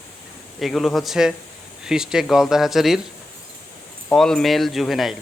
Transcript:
এগুলো হচ্ছে ফিশটেক গলদা হ্যাচারির all male juvenile.